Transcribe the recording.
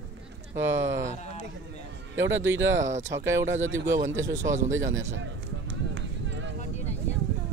एउटा दुईटा छक्का एउटा जति गयो भने त्यसपछि सहज हुँदै जाने रहेछ।